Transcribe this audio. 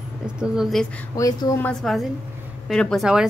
Estos dos días. Hoy estuvo más fácil, pero pues ahora.